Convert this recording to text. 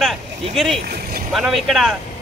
ఎగిరి మనం ఇక్కడ.